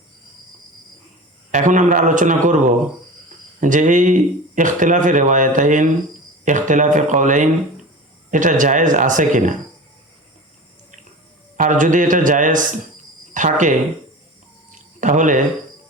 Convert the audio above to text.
এখন আমরা আলোচনা করব যে এই ইখতিলাফে রেওয়ায়াতাইন, ইখতিলাফে কওলাইন এটা জায়েজ আছে কিনা, আর যদি এটা জায়েজ থাকে তাহলে।